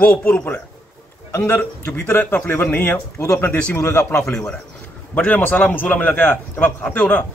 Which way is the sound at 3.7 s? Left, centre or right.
Left.